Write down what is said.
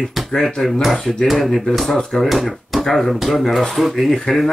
В этой нашей деревне Бериславского района в каждом доме растут, и ни хрена.